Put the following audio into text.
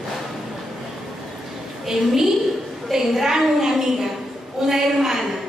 En mí tendrán una amiga, una hermana.